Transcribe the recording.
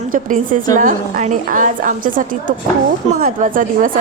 आमच्या प्रिन्सेसला. आणि आज आमच्यासाठी तो खूप महत्त्वाचा दिवस.